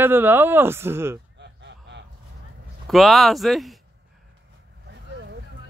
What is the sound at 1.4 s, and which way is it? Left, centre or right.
Honk, right.